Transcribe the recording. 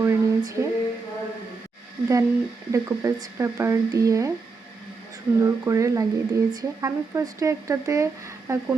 করে নিয়েছি। দেন decoupage paper দিয়ে সুন্দর করে লাগিয়ে দিয়েছি। আমি ফার্স্টে একটাতে কোনো